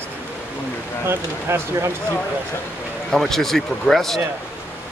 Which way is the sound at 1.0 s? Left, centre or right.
Right.